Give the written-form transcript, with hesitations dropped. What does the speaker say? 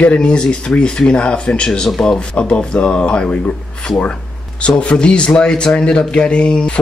Get an easy 3.5 inches above the highway floor. So for these lights, I ended up getting